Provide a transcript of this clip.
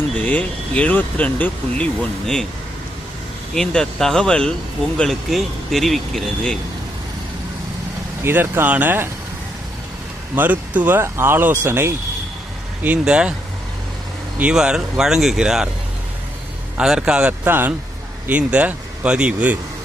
72.1. இந்த தகவல் உங்களுக்கு தெரிவிக்கிறது. இதற்கான மருத்துவ ஆலோசனை இவர் வழங்குகிறார். அதற்காகத்தான் இந்த பதிவு.